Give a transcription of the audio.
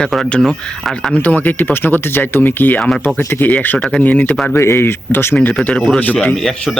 করার জন্য। আর আমি তোমাকে একটি প্রশ্ন করতে চাই, তুমি কি আমার পকেট থেকে এই 100 টাকা নিয়ে নিতে পারবে এই 10 মিনিটের ভেতরে পুরো জবটি? অবশ্যই আমি 100।